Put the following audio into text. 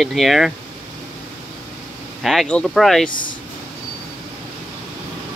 In here. Haggle the price.